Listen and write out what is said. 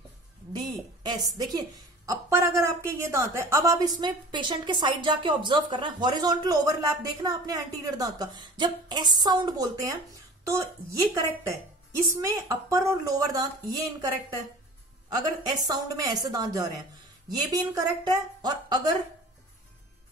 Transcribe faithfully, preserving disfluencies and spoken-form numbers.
D S. देखिए अपर अगर आपके ये दांत है, अब आप इसमें पेशेंट के साइड जाके ऑब्जर्व कर रहे हैं, हॉरिजॉन्टल ओवरलैप देखना आपने एंटीरियर दांत का। जब एस साउंड बोलते हैं तो ये करेक्ट है, इसमें अपर और लोअर दांत ये इनकरेक्ट है। अगर एस साउंड में ऐसे दांत जा रहे हैं ये भी इनकरेक्ट है, और अगर।